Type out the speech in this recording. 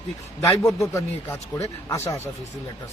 দায়বদ্ধতা নিয়ে কাজ করে আশা ফেসিলিটার।